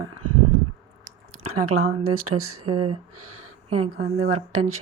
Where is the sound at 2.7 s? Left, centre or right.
Right.